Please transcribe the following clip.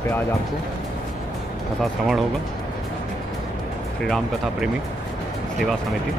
पे आज आपको कथा श्रवण होगा। श्री राम कथा प्रेमी सेवा समिति।